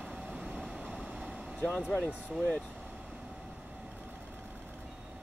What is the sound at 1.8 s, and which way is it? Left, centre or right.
Speech, right.